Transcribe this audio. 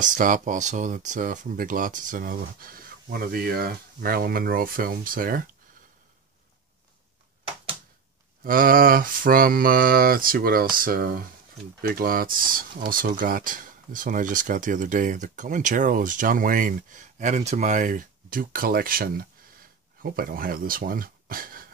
Stop also, that's from Big Lots. It's another one of the Marilyn Monroe films there. From, let's see what else, from Big Lots, also got this one I just got the other day, the Comancheros, John Wayne, adding to my Duke collection. I hope I don't have this one.